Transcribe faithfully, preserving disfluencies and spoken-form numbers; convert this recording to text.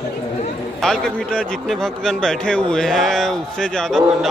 पंडाल के भीतर जितने भक्तगण बैठे हुए हैं उससे ज़्यादा पंडाल।